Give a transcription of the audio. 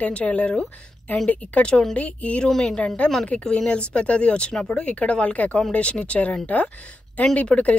చేయలేరు. అండ్ ఇక్కడ చూడండి, ఈ రూమ్ ఏంటంటే మనకి క్వీన్ ఎలిజబెత్ అది వచ్చినప్పుడు ఇక్కడ వాళ్ళకి అకామిడేషన్ ఇచ్చారంట. అండ్ ఇప్పుడు